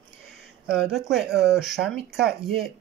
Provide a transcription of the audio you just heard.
Dakle, Šamika je